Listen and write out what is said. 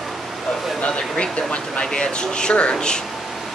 Another Greek that went to my dad's church.